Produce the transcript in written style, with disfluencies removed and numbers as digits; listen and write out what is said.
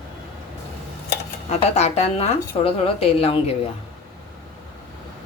आता ताटांना थोडं थोडं तेल लावून घेऊया.